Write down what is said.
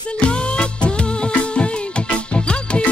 A long time.